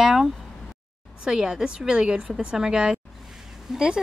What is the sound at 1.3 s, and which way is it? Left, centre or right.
Speech, centre.